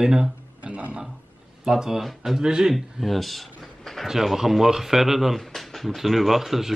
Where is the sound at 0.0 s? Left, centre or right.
Centre.